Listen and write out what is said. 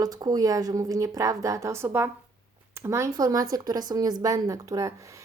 Plotkuje, że mówi nieprawdę, a ta osoba ma informacje, które są niezbędne, które